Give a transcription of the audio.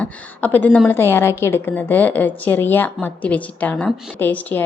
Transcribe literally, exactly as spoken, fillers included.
അപ്പോൾ ഇത് നമ്മൾ തയ്യാറാക്കി എടുക്കുന്നത് ചെറിയ മത്തി വെച്ചിട്ടാണ്. ടേസ്റ്റി.